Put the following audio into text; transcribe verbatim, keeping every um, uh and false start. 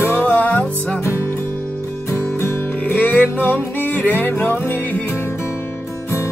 Go outside. Ain't no need, ain't no need.